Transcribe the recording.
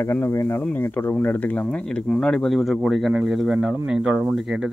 கன்று வேணாலும் நீங்கள் தொடர்பு கொண்டு எடுத்துக்கலாமுங்க. இதுக்கு முன்னாடி பதிவிட்டிருக்கக்கூடிய கன்றுகள் எது வேணாலும் நீங்கள் தொடர்பு கொண்டு கேட்டு.